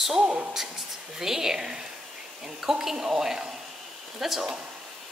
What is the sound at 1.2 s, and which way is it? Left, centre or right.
Speech, centre.